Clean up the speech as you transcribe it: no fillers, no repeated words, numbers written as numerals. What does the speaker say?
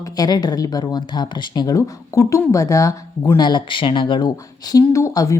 ಎರಡರಲ್ಲಿ ಬರುವಂತಹ ಪ್ರಶ್ನೆಗಳು: ಕುಟುಂಬದ ಗುಣಲಕ್ಷಣಗಳು, ಹಿಂದೂ.